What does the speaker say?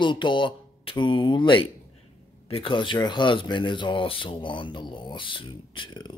Bluthor, too late. Because your husband is also on the lawsuit too.